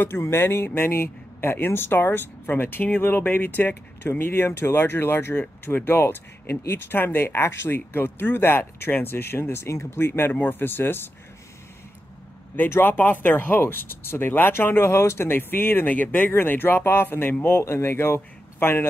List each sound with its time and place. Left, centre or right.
0.2 s speech: left
12.5 s speech: left